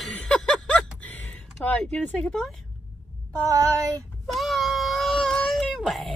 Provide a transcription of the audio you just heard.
Right, you gonna say goodbye? Bye. Bye. Bye.